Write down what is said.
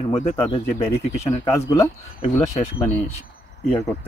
মধ্যে তাদের যে ভেরিফিকেশনের কাজগুলো এগুলো শেষ মানে ইয়ে করতে।